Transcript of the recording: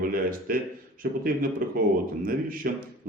Являєш те, що потрібно приховувати. Навіщо?